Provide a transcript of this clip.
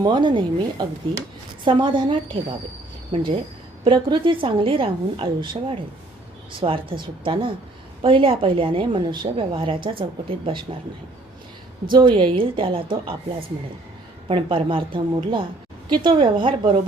मन नेहमी अगदी समाधानात ठेवावे, म्हणजे प्रकृती चांगली राहून आयुष्य वाढेल. स्वार्थ सुटताना पहिल्या पहिल्याने मनुष्य व्यवहाराच्या चौकटीत बसणार नाही. जो येईल त्याला तो आपलाच म्हणेल. पण परमार्थ मुरला की तो व्यवहार बरोबर.